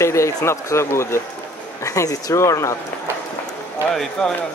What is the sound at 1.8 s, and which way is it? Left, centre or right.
Speech, left.